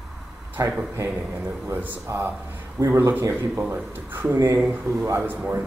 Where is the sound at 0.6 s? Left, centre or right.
Right.